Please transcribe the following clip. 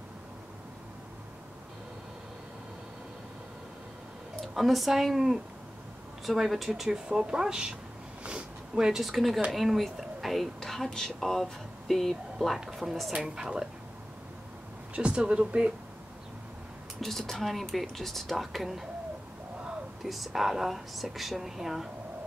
On the same Zoeva 224 brush, we're just going to go in with a touch of the black from the same palette. Just a little bit, just a tiny bit, just to darken this outer section here.